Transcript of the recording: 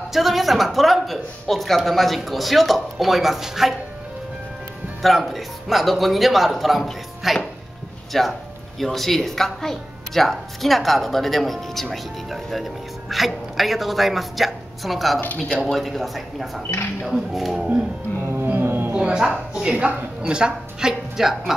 ちょうど皆さん、トランプを使ったマジックをしようと思います。はい、トランプです。どこにでもあるトランプです。はい、じゃあよろしいですか。はい。じゃあ好きなカードどれでもいいんで1枚引いていただいてどれでもいいです。はい、ありがとうございます。じゃあそのカード見て覚えてください。皆さんで見て覚えてください。覚えました？ OK ですか？覚えました？はい、じゃあ。